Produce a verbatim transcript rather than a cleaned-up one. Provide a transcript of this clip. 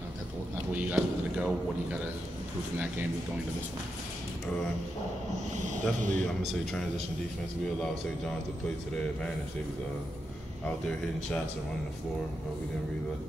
Not, that, not the way you guys wanted to go. What do you got to improve from that game going to this one? Uh, definitely, I'm gonna say transition defense. We allowed Saint John's to play to their advantage. They was uh, out there hitting shots and running the floor, but we didn't really let,